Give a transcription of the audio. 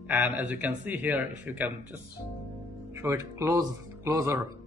And as you can see here, if you can just show it closer.